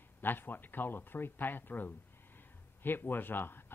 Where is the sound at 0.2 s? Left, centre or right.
Left.